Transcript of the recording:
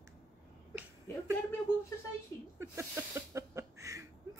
Eu quero meu bolso saidinho.